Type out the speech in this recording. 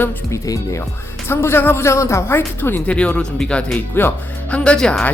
준비되어 있네요. 상부장, 하부장은 다 화이트톤 인테리어로 준비가 되어 있고요. 한 가지